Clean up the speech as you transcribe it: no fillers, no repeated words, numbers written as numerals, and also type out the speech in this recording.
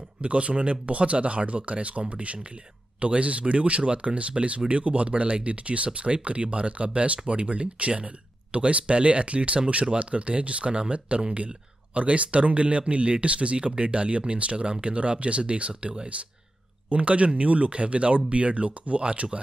Because उन्होंने बहुत ज़्यादा हार्डवर्क करा है इस कॉम्पिटिशन के लिए। तो गाइस इस वीडियो को शुरुआत करने से पहले इस वीडियो को बहुत बड़ा लाइक they दीजिए, सब्सक्राइब करिए भारत का best body building channel. तो गाइस पहले एथलीट से हम लोग शुरुआत करते हैं जिसका नाम है तरुण गिल। और गाइस तरुण गिल ने अपनी latest physique update डाली अपने इंस्टाग्राम के अंदर, आप जैसे देख सकते हो गाइस उनका जो न्यू लुक है without beard look वो आ चुका है।